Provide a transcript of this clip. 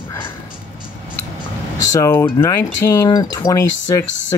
So 1926,